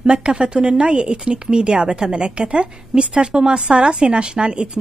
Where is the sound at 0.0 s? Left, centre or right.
Right.